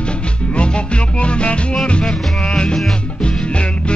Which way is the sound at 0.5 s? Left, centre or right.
Centre.